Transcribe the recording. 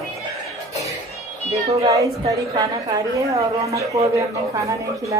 देखो गाइस, परी खाना खा रही है और रौनक को अभी हमने खाना नहीं खिलाया।